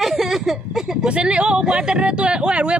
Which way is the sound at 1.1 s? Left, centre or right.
Right.